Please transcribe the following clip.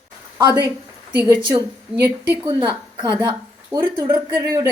അതെ, തികച്ചും ഞെട്ടിക്കുന്ന കഥ, ഒരു തുടർക്കഥയുടെ.